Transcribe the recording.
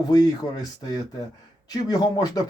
Використаєте. Чим його можна